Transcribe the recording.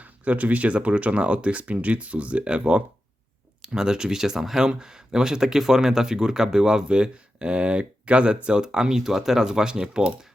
Która oczywiście zapożyczona od tych Spinjitzu z Evo. Ma też oczywiście sam hełm. No i właśnie w takiej formie ta figurka była w gazetce od Amitu, a teraz właśnie po